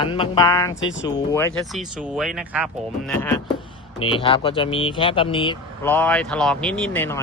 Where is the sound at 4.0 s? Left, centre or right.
Centre.